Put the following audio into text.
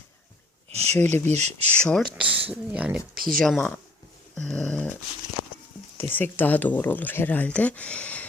Şöyle bir şort, yani pijama desek daha doğru olur herhalde.